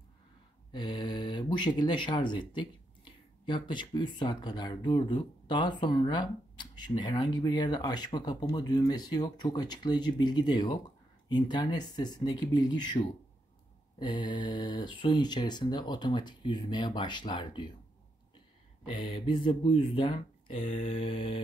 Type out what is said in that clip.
Bu şekilde şarj ettik. Yaklaşık bir 3 saat kadar durduk. Daha sonra şimdi herhangi bir yerde açma kapama düğmesi yok. Çok açıklayıcı bilgi de yok. İnternet sitesindeki bilgi şu. Suyun içerisinde otomatik yüzmeye başlar diyor. Biz de bu yüzden